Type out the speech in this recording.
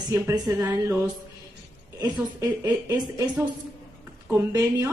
Siempre se dan esos convenios.